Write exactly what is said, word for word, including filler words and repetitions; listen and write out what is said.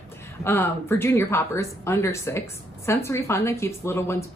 Um, for junior poppers under six, sensory fun that keeps little ones